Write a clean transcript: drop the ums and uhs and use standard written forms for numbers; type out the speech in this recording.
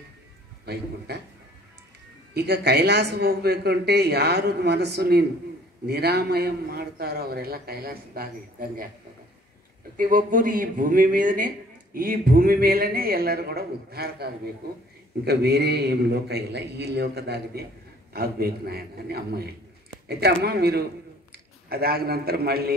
ವೈಕುಂಠ. ಈಗ ಕೈಲಾಸ ಹೋಗ್ಬೇಕು అంటే ಯಾರು ಮನಸ್ಸು ನೀನು ನಿರಾಮಯ ಮಾಡ್ತಾರೋ ಅವರೆಲ್ಲ ಕೈಲಾಸದಾಗ ಇದ್ದಂಗೆ ಆಗ್ತದೆ. ಪ್ರತಿಯೊಬ್ಬರು ಈ భూమి ಮೇಲೇ ಎಲ್ಲರೂ ಕೂಡ ಉದ್ಧಾರಕ್ಕಾಗಬೇಕು. ఇంకా వేరే ఏం లోక ಇಲ್ಲ, ఈ లోకదాಗనే ಆಗಬೇಕು నాయన అని అమ్మ ಹೇಳಿ. అయితే అమ్మ మీరు అదాగిన ನಂತರ మళ్ళీ.